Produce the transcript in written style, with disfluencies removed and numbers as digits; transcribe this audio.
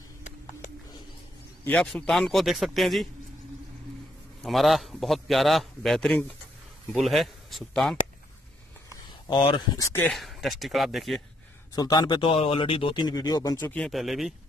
ये आप सुल्तान को देख सकते हैं जी, हमारा बहुत प्यारा बेहतरीन बुल है सुल्तान। और इसके टेस्टिकल आप देखिए, सुल्तान पे तो ऑलरेडी 2-3 वीडियो बन चुकी हैं पहले भी।